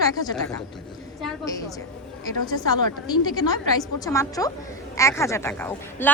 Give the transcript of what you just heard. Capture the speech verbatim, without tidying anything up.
এক হাজার টাকা। এই যে এটা হচ্ছে সালোয়ারটা, তিন থেকে নয়, প্রাইস পড়ছে মাত্র এক হাজার টাকা।